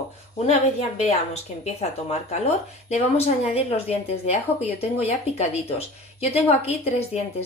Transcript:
Una vez ya veamos que empieza a tomar calor, le vamos a añadir los dientes de ajo que yo tengo ya picaditos. Yo tengo aquí 3 dientes.